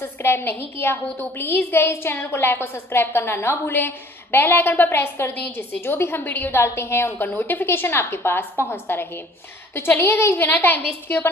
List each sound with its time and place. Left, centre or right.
0.0 s a woman's voice: left